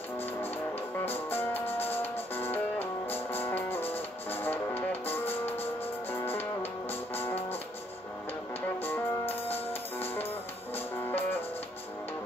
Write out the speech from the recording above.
(no speech)